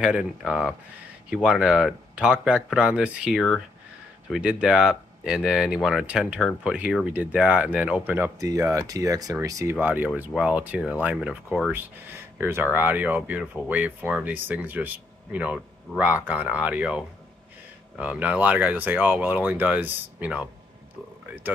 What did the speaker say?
Ahead and he wanted a talkback put on this here, so we did that. And then he wanted a 10-turn put here, we did that. And then open up the TX and receive audio as well, tune alignment, of course. Here's our audio, beautiful waveform. These things just, you know, rock on audio. Now a lot of guys will say, oh, well, it only does, you know, it does.